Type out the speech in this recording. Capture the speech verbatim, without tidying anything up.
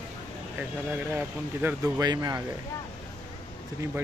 ऐसा लग रहा है अपन किधर दुबई में आ गए, इतनी बड़ी।